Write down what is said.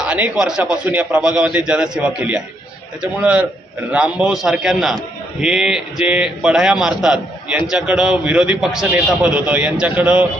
अनेक वर्षापासून या प्रभागामध्ये जनसेवा केली आहे. त्याच्यामुळं रामभाऊ सारख्यांना हे जे बढाया मारतात, यांच्याकडं विरोधी पक्ष नेतापद होतं, यांच्याकडं.